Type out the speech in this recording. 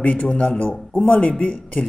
ꓐꓰ ꓙꓳ ꓠ ꓡꓳ꓿ ꓖꓳ ꓟ ꓡꓰ ꓐꓰ ꓕꓲ